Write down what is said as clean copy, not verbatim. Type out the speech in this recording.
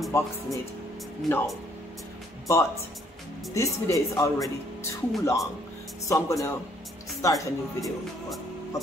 Unboxing it now, but this video is already too long, so I'm gonna start a new video for